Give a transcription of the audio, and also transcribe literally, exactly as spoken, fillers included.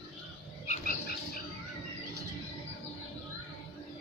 (no speech)